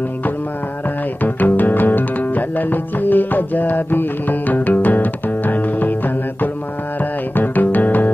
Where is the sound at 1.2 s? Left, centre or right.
Left.